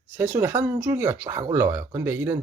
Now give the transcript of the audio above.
새순이 한 줄기가 쫙 올라와요. 근데 이런